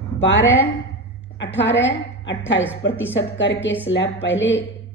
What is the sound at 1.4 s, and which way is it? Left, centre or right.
A woman's voice, left.